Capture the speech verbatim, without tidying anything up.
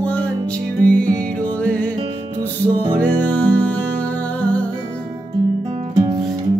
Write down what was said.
Juan Chiviro de tu soledad.